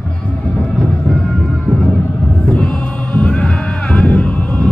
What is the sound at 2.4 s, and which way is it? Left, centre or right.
Music, centre.